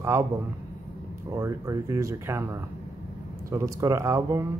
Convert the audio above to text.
Album, or you could use your camera. So let's go to album.